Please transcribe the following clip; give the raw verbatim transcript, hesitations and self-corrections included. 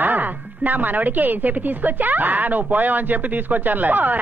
నా మనవడికి ఏం చెప్పి తీసుకొచ్చా? నువ్వు పోయావని చెప్పి తీసుకొచ్చానులే.